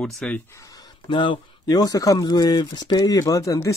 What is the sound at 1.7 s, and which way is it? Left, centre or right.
Speech, left.